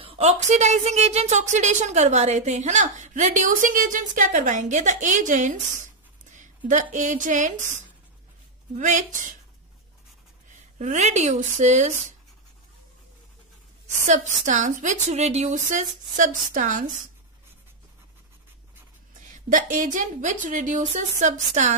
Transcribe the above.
Oxidising agents oxidation करवा रहे थे, है ना। रिड्यूसिंग एजेंट्स क्या करवाएंगे? The agents which reduces substance, which reduces substance, the agent which reduces substance।